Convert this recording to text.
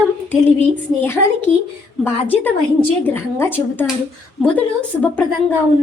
తెలివి, స్నేహానికి బాధ్యత వహించే గ్రహంగా చెబుతారు. బుధుడు శుభప్రదంగా ఉన్న.